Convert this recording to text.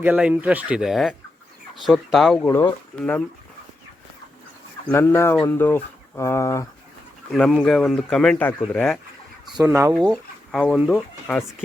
ಎಲ್ಲ ಇಂಟ್ರೆಸ್ಟ್ ಇದೆ. ಸೊ ತಾವುಗಳು ನನ್ನ ಒಂದು ನಮಗೆ ಒಂದು ಕಮೆಂಟ್ ಹಾಕಿದ್ರೆ, ಸೊ ನಾವು ಆ ಒಂದು.